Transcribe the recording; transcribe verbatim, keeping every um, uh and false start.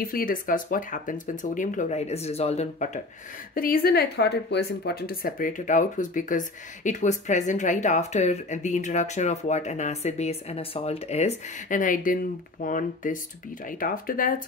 Briefly discuss what happens when sodium chloride is dissolved in water. The reason I thought it was important to separate it out was because it was present right after the introduction of what an acid base and a salt is, and I didn't want this to be right after that.